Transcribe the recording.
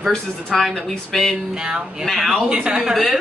Versus the time that we spend now to do this.